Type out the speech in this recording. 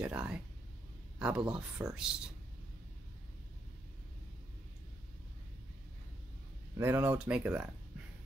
Jedi, Abeloth first. And they don't know what to make of that.